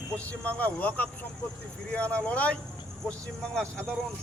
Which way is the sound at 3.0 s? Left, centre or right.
Centre.